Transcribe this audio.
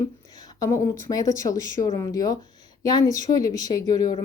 Ama unutmaya da çalışıyorum diyor. Yani şöyle bir şey görüyorum.